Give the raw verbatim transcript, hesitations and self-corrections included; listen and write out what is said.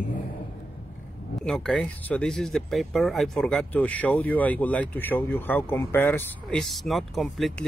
Okay, so this is the paper. I forgot to show you. I would like to show you how compares. It's not completely.